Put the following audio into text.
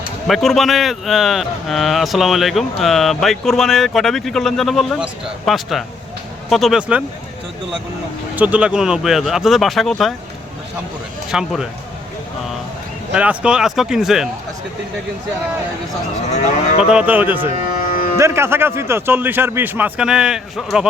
ভাই কোরবানে, আসসালামু আলাইকুম। ভাই কোরবানে কয়টা বিক্রি করলেন যেন বললেন? পাঁচটা। কত বেচলেন? 14,89,000। আপনাদের বাসা কোথায়? শ্যামপুরে। শ্যামপুরে। তাহলে আজকেও কিনছেন? আজকে তিনটা কিনছি, আর একটা এই যে চাচার সাথে দাম কথাবার্তা হইতেছে। দেন কাছাকাছি তো 40 আর 20 মাঝখানে রফা।